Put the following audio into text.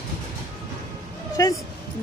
Saan?